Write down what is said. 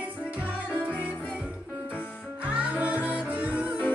It's the kind of living I wanna do.